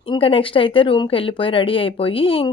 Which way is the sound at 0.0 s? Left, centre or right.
Left.